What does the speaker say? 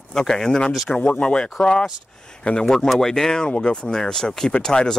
Okay, and then I'm just gonna work my way across and then work my way down, and we'll go from there. So keep it tight as